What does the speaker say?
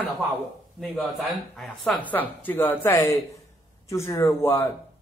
的话，我那个咱，哎呀，算了算了，这个在就是我。